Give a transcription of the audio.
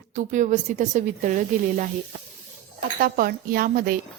तूप व्यवस्थित असं वितळलं गेलेलं आहे. आता आपण यामध्ये